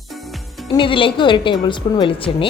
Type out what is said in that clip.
ഇനി ഇതിലേക്ക് 1 table spoon വെളിച്ചെണ്ണ.